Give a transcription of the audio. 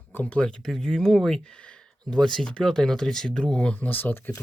В комплекті півдюймовий, 25 на 32 насадки.